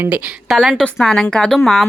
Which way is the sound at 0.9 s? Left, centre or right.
Centre.